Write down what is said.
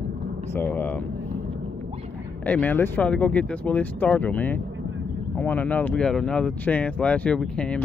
So, hey man, let's try to go get this Willie Stargell, man. I want another. We got another chance. Last year we came